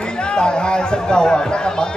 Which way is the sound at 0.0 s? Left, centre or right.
Left.